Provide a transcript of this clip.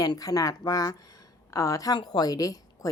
นขนาดว่าทางข่อยเด้ข่อย